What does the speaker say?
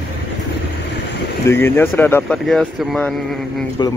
Dinginnya sudah dapat guys, cuman belum.